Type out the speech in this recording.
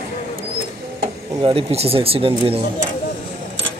गाड़ी पीछे से एक्सीडेंट भी नहीं है।